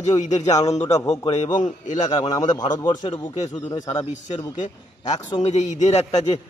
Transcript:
যে ঈদের যে আনন্দটা ভোগ করে এবং এলাকা মানে আমাদের ভারতবর্ষের বুকে শুধু নয়, সারা বিশ্বের বুকে একসঙ্গে যে ঈদের একটা যে।